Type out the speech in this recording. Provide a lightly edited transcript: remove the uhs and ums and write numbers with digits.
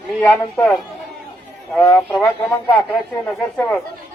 मी यानंतर प्रभाग क्रमांक 11चे नगरसेवक.